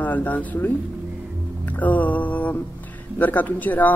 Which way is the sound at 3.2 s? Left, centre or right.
Left.